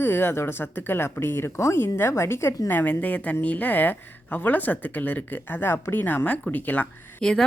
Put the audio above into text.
அதோட சத்துக்கள் அப்படி இருக்கும். இந்த வடிகட்டின வெந்தய தண்ணியில் அவ்வளோ சத்துக்கள் இருக்குது. அதை அப்படி நாம் குடிக்கலாம். ஏதாவது.